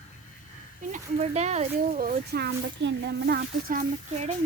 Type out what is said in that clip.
പിന്നെ ഇവിടെ ഒരു ചാമ്പക്കയുണ്ട്, നമ്മുടെ ആപ്പിൾ ചാമ്പക്കയുടെ.